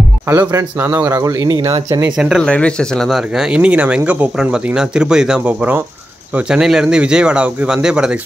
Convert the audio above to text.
Hello friends, நான் தான் உங்கள் ராகுல். இன்றைக்கி நான் சென்னை சென்ட்ரல் ரயில்வே ஸ்டேஷனில் தான் இருக்கேன். இன்றைக்கி நம்ம எங்கே போகிறோம்னு பார்த்தீங்கன்னா திருப்பதி தான் போகிறோம். ஸோ சென்னையிலேருந்து விஜயவாடாவுக்கு வந்தே பாரத்.